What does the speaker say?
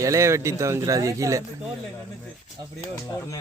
இலைய வெட்டி தொலைஞ்சிடாதீங்க கீழே.